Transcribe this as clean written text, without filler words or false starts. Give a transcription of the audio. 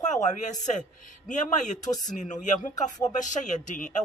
Awareɛ sɛ nneɛma a yɛtɔ sini no, yɛn ho kafoɔ bɛhyɛ yɛ den.